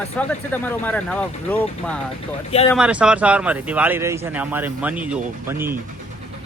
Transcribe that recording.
સ્વાગત છે તમારું મારા નવા વ્લોગમાં. તો અત્યારે અમારે સવાર સવારમાં રીતિ વાળી રહી છે અને અમારે મની જો મની.